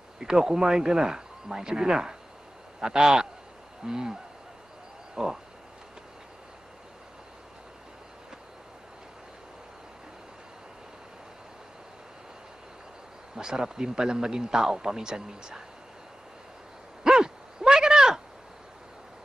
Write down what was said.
Ikaw, kumain ka na. Sige Kumain ka na. na. Tata. Mm. Oh. Masarap din pala maging tao paminsan-minsan. Kumain ka na!